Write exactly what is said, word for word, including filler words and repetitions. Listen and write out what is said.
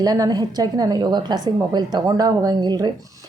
ನಾನು ಹೆಚ್ಚಾಗಿ ನಾನು ಯೋಗ ಕ್ಲಾಸಿಗೆ ಮೊಬೈಲ್ ತೊಗೊಂಡು ಹೋಗಂಗಿಲ್ಲ ರೀ.